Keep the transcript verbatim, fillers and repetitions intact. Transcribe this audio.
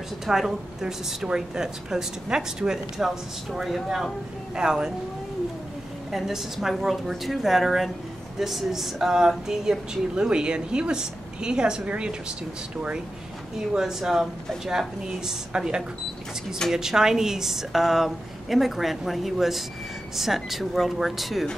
There's a title, there's a story that's posted next to it. It tells the story about Alan. And this is my World War Two veteran. This is uh, D. Yip G. Louie, and he was he has a very interesting story. He was um, a Japanese, I mean, a, excuse me, a Chinese um, immigrant when he was sent to World War Two.